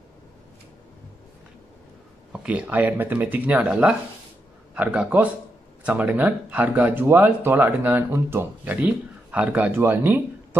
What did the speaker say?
Okey, ayat matematiknya adalah harga kos sama dengan harga jual tolak dengan untung. Jadi, harga jual ni